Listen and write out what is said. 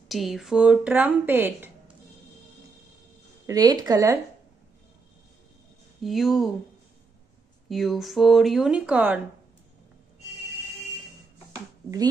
T for trumpet. Red color. U. U for unicorn. Green.